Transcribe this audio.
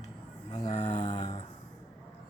Mga.